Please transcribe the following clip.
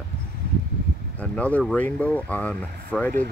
Another rainbow on Friday.